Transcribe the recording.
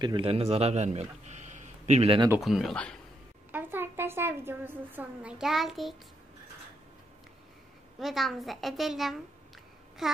Birbirlerine zarar vermiyorlar. Birbirlerine dokunmuyorlar. Evet arkadaşlar, videomuzun sonuna geldik. Vedamızı edelim.